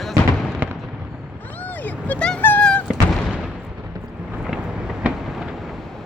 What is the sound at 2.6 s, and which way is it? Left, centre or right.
Thunk, left.